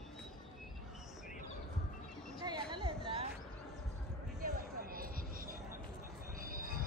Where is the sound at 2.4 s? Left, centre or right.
Centre.